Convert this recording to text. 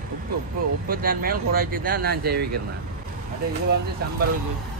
உப்பு தன்மையால் குறைச்சி தான் நான் செய்விக்கிறேன். நான் மற்ற இது வந்து சம்பலுக்கு.